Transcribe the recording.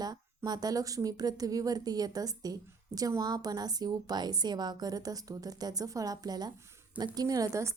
माता लक्ष्मी पृथ्वीवरती येत असते. जेव्हा आपण असे उपाय सेवा करत असतो तर त्याचं फळ आपल्याला नक्की मिळत असतं.